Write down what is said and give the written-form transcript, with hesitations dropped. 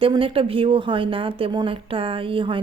তেমন একটা ভিউ হয় না, তেমন একটা হয়।